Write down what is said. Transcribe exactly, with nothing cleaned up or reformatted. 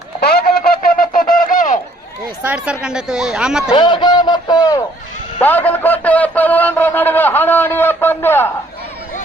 ಬಾಗಲಕೋಟೆ ಮತ್ತು ಬೆಳಗಾವ್. ಏ ಸೈಡ್ ಸರ್ಕಂಡೈತು ಆ ಮತ್ತೆ. ಬೆಳಗಾವ್ ಮತ್ತು ಬಾಗಲಕೋಟೆಯ ಪೈಲ್ವಾನರ ನಡುವೆ ಹಣಾಹಣಿಯ ಪಂದ್ಯ.